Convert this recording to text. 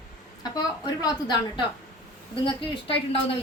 അപ്പോൾ ഒരു ക്ലോത്ത് ഇതാണ് കേട്ടോ. നിങ്ങൾക്ക് ഇഷ്ടമായിട്ടുണ്ടാവുന്ന.